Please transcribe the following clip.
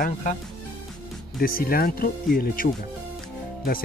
Naranja, de cilantro y de lechuga. Las